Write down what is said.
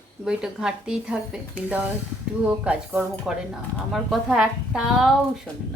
বইটা ঘাঁটতেই থাকবে, কিন্তু আমার একটুও কাজকর্ম করে না, আমার কথা একটাও শোনে না।